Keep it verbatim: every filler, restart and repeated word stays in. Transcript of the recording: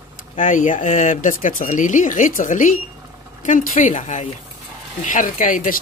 ها هي آه بدات كتغلي لي، غير تغلي كنطفي لها. ها هي نحركها باش.